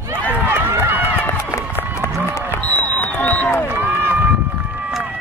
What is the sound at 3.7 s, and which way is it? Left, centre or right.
Run, right.